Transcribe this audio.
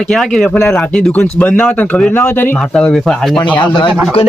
ક્યાં કે વેફર યાર, રાતની દુકાન બંધ ના હોય, તને ખબર ના હોય તારી? મારતા હોય વેફર હાલ. પણ યાર દુકાન.